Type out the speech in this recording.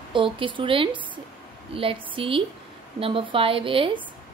Okay students, let's see. Number 5 is.